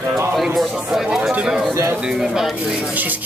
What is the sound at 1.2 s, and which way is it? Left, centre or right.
Speech, centre.